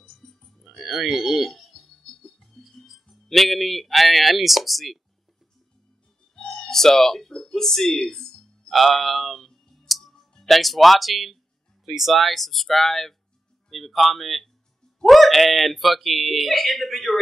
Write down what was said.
I ain't eat. Nigga, I need some sleep. So, Pussies. Thanks for watching. Please like, subscribe, leave a comment. What? And fucking. You can't end the video.